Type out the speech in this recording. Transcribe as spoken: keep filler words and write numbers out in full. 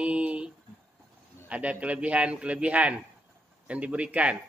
Ada kelebihan-kelebihan yang diberikan.